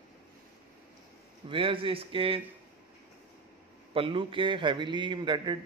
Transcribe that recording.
Wears इसके पल्लू के heavily embroidered.